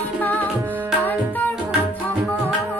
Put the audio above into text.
অন্তৰ।